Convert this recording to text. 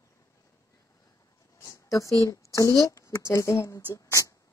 तो फिर चलिए फिर चलते हैं नीचे।